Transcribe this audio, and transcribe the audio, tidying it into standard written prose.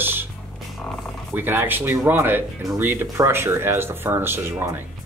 We can actually run it and read the pressure as the furnace is running.